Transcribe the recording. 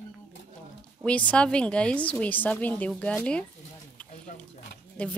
We serving, guys, we serving the ugali. The